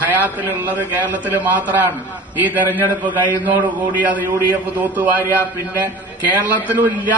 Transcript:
ഹയാത്തിലുള്ളത് കേരളത്തിൽ മാത്രമാണ്. ഈ തെരഞ്ഞെടുപ്പ് കഴിയുന്നതോടുകൂടി അത് UDF തൂത്തുവാരിയ പിന്നെ കേരളത്തിലും ഇല്ല.